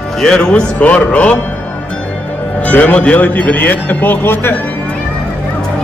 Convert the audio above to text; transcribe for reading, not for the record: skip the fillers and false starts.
Jer uskoro ćemo dijeliti vrijedne poklone.